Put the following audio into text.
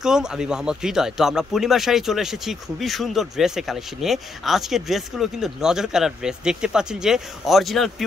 আমি মোহাম্মদ হৃদয়। তো আমরা পূর্ণিমা শাড়ি চলে এসেছি খুবই সুন্দর ড্রেসের কালেকশন নিয়ে। আজকের ড্রেসগুলো কিন্তু নজর কাড়া ড্রেস। দেখতে পাচ্ছেন যে অরিজিনাল।